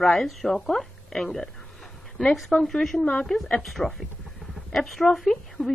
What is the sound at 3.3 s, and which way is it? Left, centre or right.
A woman's voice, centre.